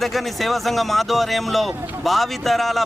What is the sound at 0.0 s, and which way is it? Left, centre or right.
Speech, centre.